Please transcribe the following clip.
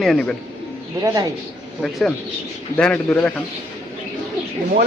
নিয়ে নেবেন। দেখছেন, দেখেন একটু দূরে দেখান।